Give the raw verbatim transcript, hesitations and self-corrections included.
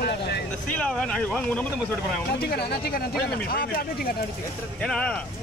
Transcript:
இந்த சீலாவை நான் வாங்க, நூற்றி ஐம்பது சொல்லிட்டு போறேன். நான் தூக்கிறேன், நான் தூக்கிறேன், நான் தூக்கிறேன். ஆ, அப்படியே அப்படியே தூக்கிறேன், அப்படியே தூக்கிறேன். ஏன்னா.